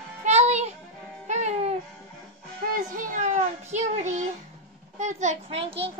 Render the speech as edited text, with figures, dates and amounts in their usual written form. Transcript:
Probably her is hitting on puberty with the cranky.